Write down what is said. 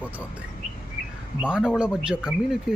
పోతుంది. మానవుల మధ్య కమ్యూనికేషన్.